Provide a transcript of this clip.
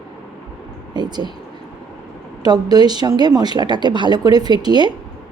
এই যে টক দইয়ের সঙ্গে মশলাটাকে ভালো করে ফেটিয়ে।